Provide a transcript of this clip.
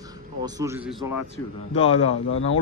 Ovo služi za izolaciju, da. Da, na.